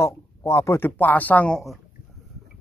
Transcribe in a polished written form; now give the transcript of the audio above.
Kok kabeh dipasang kok.